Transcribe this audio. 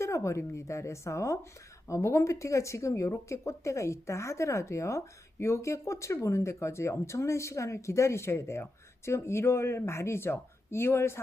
시들어 버립니다. 그래서 모건뷰티가 지금 이렇게 꽃대가 있다 하더라도요, 요게 꽃을 보는 데까지 엄청난 시간을 기다리셔야 돼요. 지금 1월 말이죠. 2월,